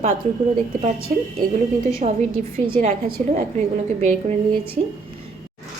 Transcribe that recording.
পাত্রগুলো দেখতে পাচ্ছেন, এগুলো কিন্তু সবই ডিপ ফ্রিজে রাখা ছিল, এখন এগুলোকে বের করে নিয়েছি।